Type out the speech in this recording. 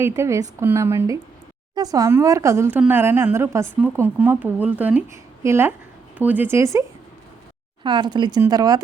అయితే వేసుకున్నామండి. ఇంకా స్వామివారు కదులుతున్నారని అందరూ పసుపు కుంకుమ పువ్వులతోని ఇలా పూజ చేసి హారతులు ఇచ్చిన తర్వాత.